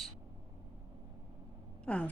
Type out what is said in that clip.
6.